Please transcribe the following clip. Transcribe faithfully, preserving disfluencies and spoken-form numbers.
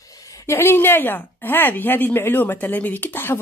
يعني هنايا هذه هذه المعلومة تلاميذي كي تحفظ.